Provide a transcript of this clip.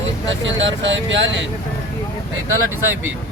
तहसीलदार साहेब बी आले, ते तलाठी साहेब बी.